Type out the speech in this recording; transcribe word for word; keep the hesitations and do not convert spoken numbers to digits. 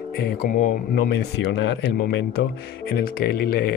Eh, como no mencionar el momento en el que Ellie le